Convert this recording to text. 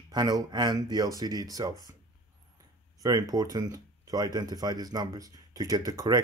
panel and the LCD itself. It's very important to identify these numbers to get the correct